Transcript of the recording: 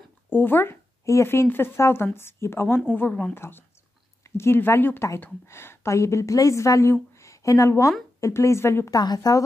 Over هي فين؟ في ال thousands، يبقى 1 over 1000. دي ال value بتاعتهم. طيب ال place value هنا ال 1 ال place value بتاعها.